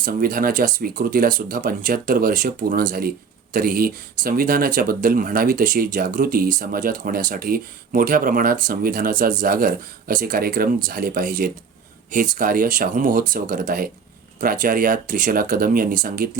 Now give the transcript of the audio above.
संविधानाच्या स्वीकृतीला सुद्धा 75 वर्ष पूर्ण झाली, तरीही संविधानाच्याबद्दल म्हणावी तशी जागृती समाजात होण्यासाठी मोठ्या प्रमाणात संविधानाचा जागर असे कार्यक्रम झाले पाहिजेत. हेच कार्य शाहू महोत्सव करत आहे. प्राचार्या त्रिशला कदम यांनी सांगितलं.